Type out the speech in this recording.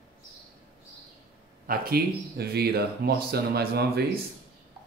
Aqui vira mostrando mais uma vez.